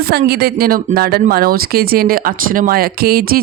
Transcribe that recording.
സംഗീതജ്ഞനും നടൻ Manoj K ജയന്റെ അച്ഛനുമായ KG.